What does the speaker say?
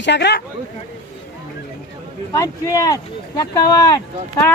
11, 25, 51, 60.